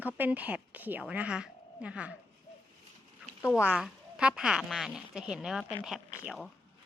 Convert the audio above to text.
เขาเป็นแถบเขียวนะคะ ทุกตัวถ้าผ่ามาเนี่ยจะเห็นได้ว่าเป็นแถบเขียว